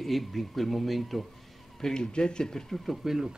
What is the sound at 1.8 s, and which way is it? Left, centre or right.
Speech, left.